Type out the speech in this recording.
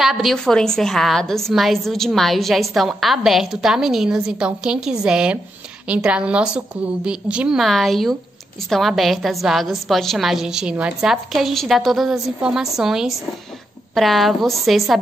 Abril foram encerradas, mas o de maio já estão abertos, tá, meninas? Então, quem quiser entrar no nosso clube de maio, estão abertas as vagas. Pode chamar a gente aí no WhatsApp, que a gente dá todas as informações pra você saber.